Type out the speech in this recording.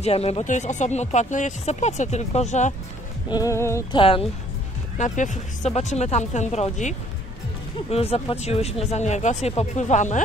Idziemy, bo to jest osobno płatne, ja się zapłacę, tylko że ten. Najpierw zobaczymy tamten brodzik, bo już zapłaciłyśmy za niego, sobie popływamy.